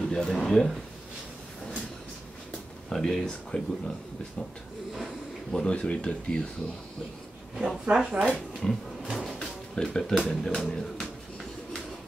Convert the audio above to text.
The other ear. The ear is quite good now. It's not, although it's very dirty also. But Your flush, right? But it's better than that one here.